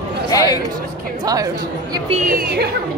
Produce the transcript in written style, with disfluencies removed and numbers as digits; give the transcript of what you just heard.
Tired. I'm tired. Yippee!